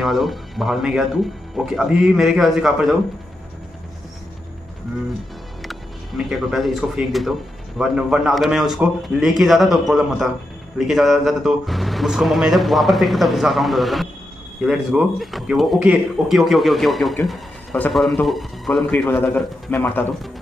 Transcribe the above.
वाला हूँ। बाहर में गया तू। ओके अभी मेरे ख्याल से कहाँ पर जाऊँ? मैं क्या करूँ, पहले इसको फेंक देता हूँ, वरना अगर मैं उसको लेके जाता तो प्रॉब्लम होता, लेके जाता तो उसको मैं जब वहाँ पर फेंकता तब ज़्यादा राउंड होता था। Let's go. Okay वो okay okay okay okay okay okay okay, थोड़ा सा प्रॉब्लम क्रिएट हो जाता अगर मैं मरता तो।